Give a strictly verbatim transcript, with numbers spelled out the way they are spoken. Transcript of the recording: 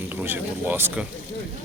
Друзі, будь ласка.